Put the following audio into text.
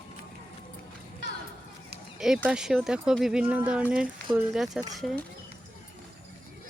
এই পাশেও দেখো বিভিন্ন ধরনের ফুল গাছ আছে।